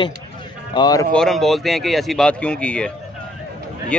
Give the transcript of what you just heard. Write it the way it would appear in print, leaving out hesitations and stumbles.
और फ़ौरन बोलते हैं कि ऐसी बात क्यों की है। ये।